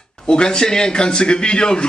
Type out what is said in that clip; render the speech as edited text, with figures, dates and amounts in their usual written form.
我感谢你们看这个 video。如